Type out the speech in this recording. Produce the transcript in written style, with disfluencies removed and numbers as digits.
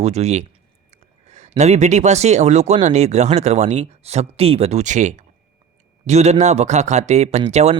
જોઈએ. નવી પેઢી પાસે અવલોકન અને ગ્રહણ કરવાની શક્તિ વધુ છે. દિયોદરના વખા ખાતે 55.